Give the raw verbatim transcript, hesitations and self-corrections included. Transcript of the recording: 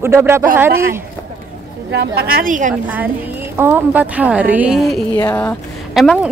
Udah berapa hari? Sudah empat hari kami di sini. Oh, empat hari, iya. Emang.